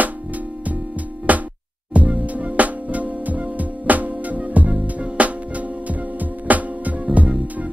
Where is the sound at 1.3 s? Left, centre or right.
Right.